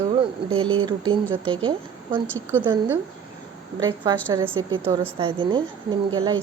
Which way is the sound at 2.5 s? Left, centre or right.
Centre.